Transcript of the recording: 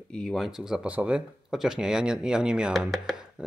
i łańcuch zapasowy. Chociaż nie, ja nie miałem.